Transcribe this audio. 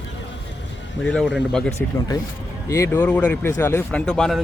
మిడిల్లో కూడా రెండు బకెట్ సీట్లు ఉంటాయి. ఏ డోర్ కూడా రిప్లేస్ కాలేదు. Front banner.